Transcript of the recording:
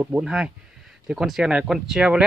142. Thì con xe này con Chevrolet.